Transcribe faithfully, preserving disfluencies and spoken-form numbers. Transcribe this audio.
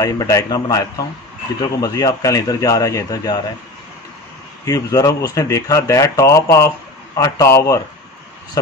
ये मैं डायग्राम बना देता हूँ, जिधर को मर्जी आप कह लें, इधर जा रहा है या इधर जा रहा है। ही ऑब्जर्व, उसने देखा, that top of a tower।